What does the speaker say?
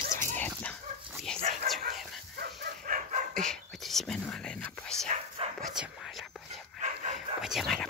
Jedna, biesicu jedna. Poďte si menu Alena, poďte, poďte mala, poďte mala, poďte mala.